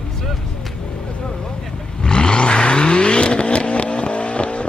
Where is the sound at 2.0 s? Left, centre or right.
Left.